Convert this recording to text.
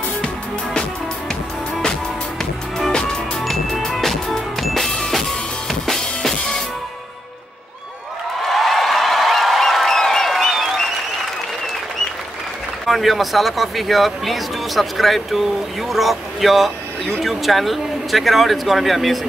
We have Masala Coffee here. Please do subscribe to You Rock Your YouTube channel. Check it out, it's going to be amazing.